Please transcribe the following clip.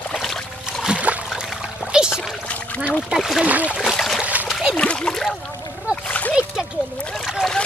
ইস, মাগুরটা কি এই মাগুর রে, মাগুর রে, এইটা গেল।